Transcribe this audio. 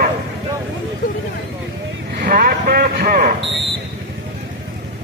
7-6।